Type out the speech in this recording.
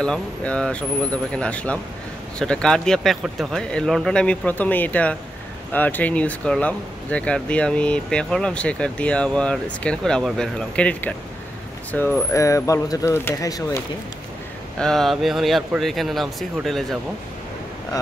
গেলাম, শপিং করতে এখানে আসলাম। সেটা কার্ড দিয়ে পে করতে হয়। এই লন্ডনে আমি প্রথমে এটা ট্রেন ইউজ করলাম, যে কার্ড দিয়ে আমি পে করলাম সে কার্ড দিয়ে আবার স্ক্যান করে আবার বের হলাম, credit card. So ভালো যেটা দেখাই সবাইকে। আমি এখন এয়ারপোর্টের এখানে নামছি, হোটেলে যাব।